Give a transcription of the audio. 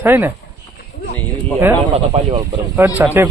થઈ ને? અચ્છા, ઠીક.